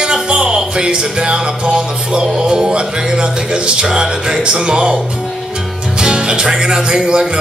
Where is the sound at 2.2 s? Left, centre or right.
Centre.